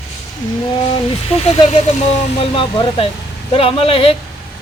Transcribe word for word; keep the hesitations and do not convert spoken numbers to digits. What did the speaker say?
म- निष्कृष्ट दर्जाचं म मलमाप भरत आहे. तर आम्हाला हे.